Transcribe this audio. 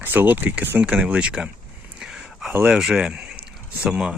Солодкий, кислинка невеличка. Але вже сама.